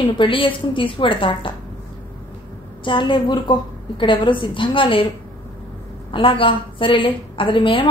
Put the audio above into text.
నిన్ను పెళ్లి చేసుకుని తీసుకువెడతాట. చాలే ఊరుకో, ఇక్కడెవరూ సిద్ధంగా లేరు. అలాగా, సరేలే. అతడి మేనమామ.